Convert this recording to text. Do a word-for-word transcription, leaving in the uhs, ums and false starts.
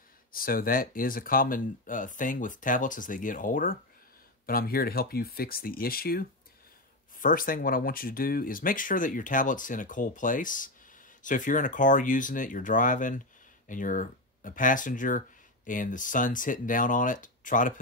So that is a common uh, thing with tablets as they get older, but I'm here to help you fix the issue. First thing what I want you to do is make sure that your tablet's in a cool place. So if you're in a car using it, you're driving, and you're a passenger, and the sun's hitting down on it, try to put